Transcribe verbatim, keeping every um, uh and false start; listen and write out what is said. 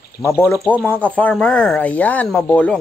Mabolo po mga ka-farmer. Ayan, mabolo.